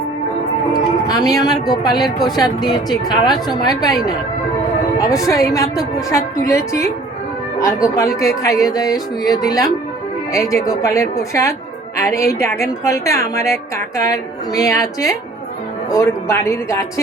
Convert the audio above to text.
আমি আমার গোপালের প্রসাদ দিয়েছি, খাওয়ার সময় পাই না। অবশ্য এইমাত্র প্রসাদ তুলেছি আর গোপালকে খাইয়ে দাইয়ে শুইয়ে দিলাম। এই যে গোপালের প্রসাদ। আর এই ড্রাগন ফলটা আমার এক কাকার মেয়ে আছে, ওর বাড়ির গাছে।